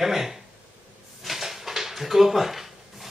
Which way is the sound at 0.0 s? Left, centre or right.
Centre.